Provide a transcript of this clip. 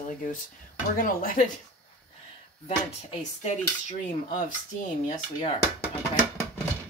Silly goose. We're going to let it vent a steady stream of steam. Yes, we are. Okay.